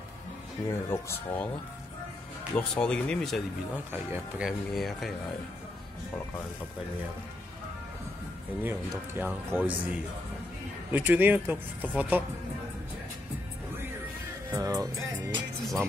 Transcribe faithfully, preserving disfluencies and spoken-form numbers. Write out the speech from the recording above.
Ini Luxol. Luxol ini bisa dibilang kayak Premier ya, kalau kalian tahu Premier. Ini untuk yang cozy. Lucu nih untuk foto-foto. Uh, ini.